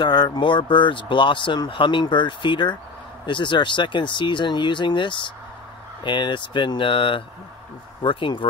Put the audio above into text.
Our MoreBirds Blossom Hummingbird Feeder. This is our second season using this, and it's been working great.